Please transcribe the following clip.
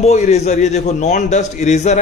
Eraser, ये देखो non dust eraser.